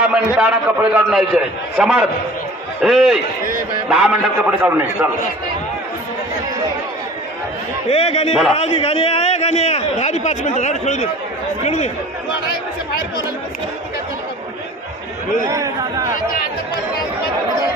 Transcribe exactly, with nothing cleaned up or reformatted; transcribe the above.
मिनिटानं कपडे काढून यायचे. समर्थ, ए, दहा मिनिटात कपडे काढून यायचे. चल. ए गण्या. बोला. राहू दे गण्या, ए गण्या, राहू दे, पाच मिनिटं राहू दे, खेळू दे, खेळू दे, खेळू दे.